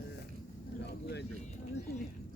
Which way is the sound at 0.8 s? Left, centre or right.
Left.